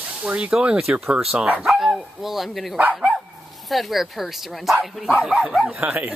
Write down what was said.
Where are you going with your purse on? Oh, well, I'm going to go run. I thought I'd wear a purse to run today. What do you think? Nice.